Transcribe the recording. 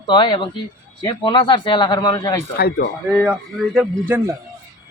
হয় এবং কি সে পোনা ছাড়ছে এলাকার মানুষে খাইতো। খাইতো। আরে আপনারা এটা বুঝেন না।